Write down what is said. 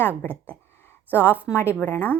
ಆಗಿಬಿಡುತ್ತೆ. So of ಮಾಡಿ ಬಿಡೋಣ.